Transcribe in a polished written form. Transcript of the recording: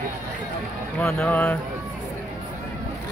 Come on, Noah.